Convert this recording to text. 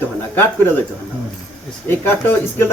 হয় না, কাট করে যাইতে হয় না। এই কাঠটা স্কেলটা।